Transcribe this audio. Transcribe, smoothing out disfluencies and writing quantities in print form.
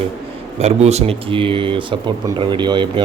தர்பூசணிக்கு support பண்ணுற video, எப்படி.